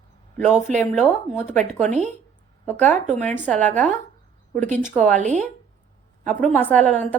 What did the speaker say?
లో ఫ్లేమ్లో మూత పెట్టుకొని ఒక 2 మినిట్స్ అలాగా ఉడికించుకోవాలి. అప్పుడు మసాలాలంతా